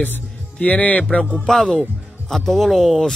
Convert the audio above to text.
Tiene preocupado a todos los